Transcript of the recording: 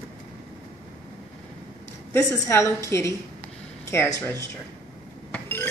This is Hello Kitty cash register.